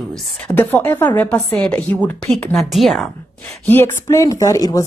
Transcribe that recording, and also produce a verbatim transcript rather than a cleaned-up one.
The Forever rapper said he would pick Nadia. He explained that it was